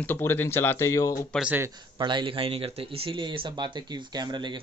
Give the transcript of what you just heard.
तो पूरे दिन चलाते ही हो, ऊपर से पढ़ाई लिखाई नहीं करते, इसीलिए ये सब बातें कि कैमरा लेके।